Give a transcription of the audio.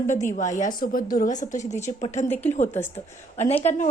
दिवा यासोबत दुर्गा सप्तशतीचे पठण देखील होत असतं. अनेकांना.